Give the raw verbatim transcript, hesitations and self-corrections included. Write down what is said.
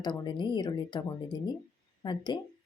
ತೊಗೊಂಡಿದ್ದೀನಿ, ಈರುಳ್ಳಿ ತೊಗೊಂಡಿದ್ದೀನಿ ಮತ್ತು.